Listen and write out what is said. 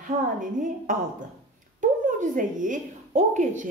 Halini aldı. Bu mucizeyi o gece.